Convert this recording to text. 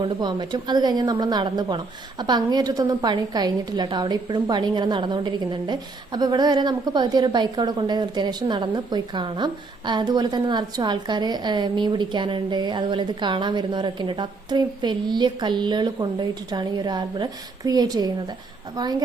കൊണ്ട് പോകാൻ പറ്റും. അത് കഴിഞ്ഞ് നമ്മൾ നടന്നു പോകണം. അപ്പോൾ അങ്ങേയറ്റത്തൊന്നും പണി കഴിഞ്ഞിട്ടില്ല കേട്ടോ. അവിടെ ഇപ്പോഴും പണി ഇങ്ങനെ നടന്നുകൊണ്ടിരിക്കുന്നുണ്ട്. അപ്പോൾ ഇവിടെ വരെ നമുക്ക് പകുതി ഒരു ബൈക്ക് അവിടെ കൊണ്ടുപോയി നിർത്തിയതിനു ശേഷം നടന്ന് പോയി കാണാം. അതുപോലെ തന്നെ നിറച്ചും ആൾക്കാർ മീൻ പിടിക്കാനുണ്ട്. അതുപോലെ ഇത് കാണാൻ വരുന്നവരൊക്കെ ഉണ്ട് കേട്ടോ. അത്രയും വലിയ കല്ലുകൾ കൊണ്ടുപോയിട്ടിട്ടാണ് ഈ ഒരു ഹാർബർ ക്രിയേറ്റ് ചെയ്യുന്നത്. ഭയങ്കര.